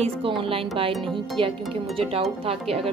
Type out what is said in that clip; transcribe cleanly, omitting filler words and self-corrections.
इसको online bye नहीं किया क्योंकि मुझे डाउट था कि अगर।